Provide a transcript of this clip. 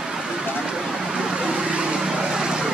(no speech)